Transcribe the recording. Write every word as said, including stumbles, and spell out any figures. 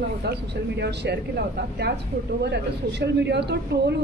होता, सोशल मीडियावर शेअर केला होता. त्याच फोटोवर आता सोशल मीडियावर तो ट्रोल.